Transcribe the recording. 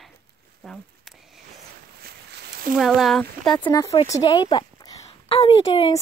So, well, that's enough for today, but I'll be doing